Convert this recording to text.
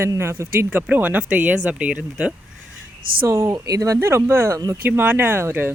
15க்கு அப்புறம் one of the years அப்படி இருந்தது. ஸோ இது வந்து ரொம்ப முக்கியமான ஒரு